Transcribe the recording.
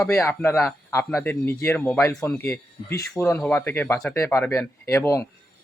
আপনারা আপনাদের নিজের মোবাইল ফোনকে বিস্ফোরণ হওয়া থেকে বাঁচাতে পারবেন এবং।